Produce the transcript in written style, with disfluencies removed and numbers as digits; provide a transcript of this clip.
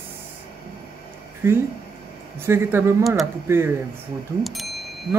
Puis, véritablement la poupée vaudou.